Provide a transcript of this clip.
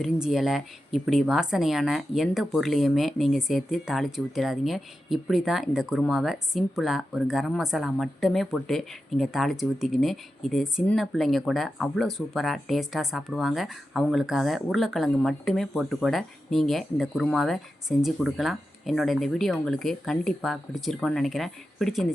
பிரிஞ்சி இலை, இப்படி வாசனையான எந்த பொருளையுமே நீங்கள் சேர்த்து தாளித்து ஊற்றிடாதீங்க. இப்படி தான் இந்த குருமாவை சிம்பிளாக ஒரு கரம் மசாலா மட்டுமே போட்டு நீங்கள் தாளித்து ஊற்றிக்கின்னு இது சின்ன பிள்ளைங்க கூட அவ்வளோ சூப்பராக டேஸ்ட்டாக சாப்பிடுவாங்க. அவங்களுக்காக உருளைக்கிழங்கு மட்டுமே போட்டு கூட நீங்கள் இந்த குருமாவை செஞ்சு கொடுக்கலாம். என்னோடய இந்த வீடியோ உங்களுக்கு கண்டிப்பாக பிடிச்சிருக்கோன்னு நினைக்கிறேன். பிடிச்சிருந்துச்சு.